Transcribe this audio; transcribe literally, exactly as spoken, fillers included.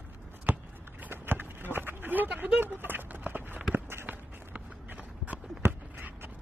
Takbo doon, puta.